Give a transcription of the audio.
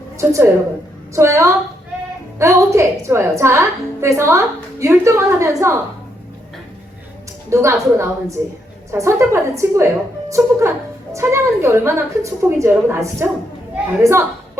좋죠, 여러분? 좋아요? 네, 오케이, 좋아요. 자, 그래서 율동을 하면서 누가 앞으로 나오는지. 자, 선택받은 친구예요. 축복한, 찬양하는 게 얼마나 큰 축복인지 여러분 아시죠? 자, 그래서.